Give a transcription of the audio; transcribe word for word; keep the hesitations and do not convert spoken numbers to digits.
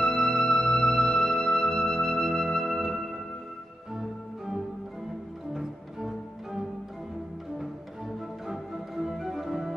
(no speech)